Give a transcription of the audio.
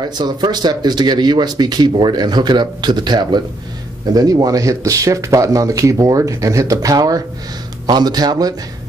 Alright, so the first step is to get a USB keyboard and hook it up to the tablet. And then you want to hit the shift button on the keyboard and hit the power on the tablet.